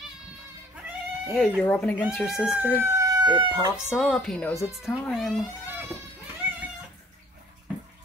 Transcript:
Yeah, you're rubbing against your sister. It pops up. He knows it's time.